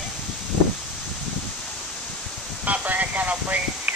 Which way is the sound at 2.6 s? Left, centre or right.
Right.